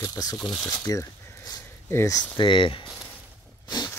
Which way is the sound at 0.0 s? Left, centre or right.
Left.